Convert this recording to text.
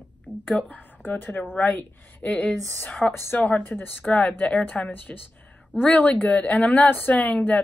Go to the right. It is so hard to describe. The airtime is just really good, and I'm not saying that.